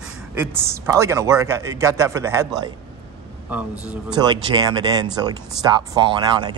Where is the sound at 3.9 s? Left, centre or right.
Centre.